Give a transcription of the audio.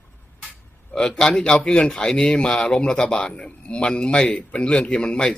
การที่จะเอาเงื่อนไขนี้มาล้มรัฐบาลมันไม่เป็นเรื่องที่มันไม่